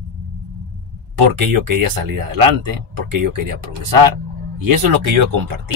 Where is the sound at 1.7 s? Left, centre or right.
Right.